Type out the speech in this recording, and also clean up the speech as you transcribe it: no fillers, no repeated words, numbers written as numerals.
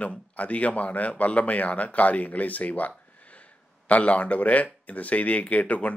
அதிகமான வல்லமையான காரியங்களை செய்வார். நல்ல ஆண்டவரே, இந்த செய்தியை கேட்டுக்கொண்டு